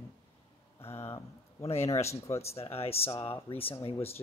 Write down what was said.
One of the interesting quotes that I saw recently was